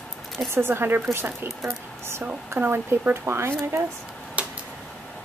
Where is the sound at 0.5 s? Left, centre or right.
Right.